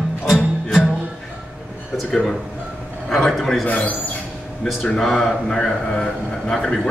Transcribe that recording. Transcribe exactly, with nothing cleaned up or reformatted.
Yeah, that's a good one. I like the one he's uh, Mister Not not uh, not gonna be.